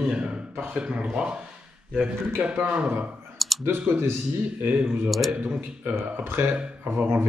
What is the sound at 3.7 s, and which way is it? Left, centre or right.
Speech, right.